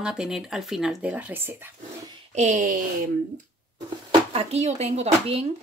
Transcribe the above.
A tener al final de la receta. Aquí yo tengo también